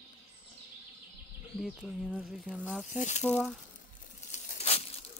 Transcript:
Битва не на жизнь, а на смерть была.